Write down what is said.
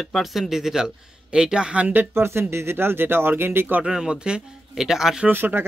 100% digital, এইটা 100% digital, যেটা অর্গেন্ডিক কটনের মধ্যে, এটা 1800 টাকা।